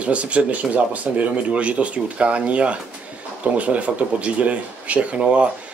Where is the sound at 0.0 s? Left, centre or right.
Right.